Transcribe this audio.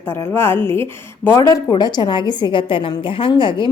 ಅಲ್ಲಿ ಬಾರ್ಡರ್ ಕೂಡ ಚೆನ್ನಾಗಿ ಸಿಗತ್ತೆ ನಮಗೆ. ಹಾಗಾಗಿ.